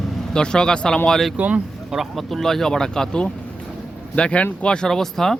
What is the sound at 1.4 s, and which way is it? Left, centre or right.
Speech, right.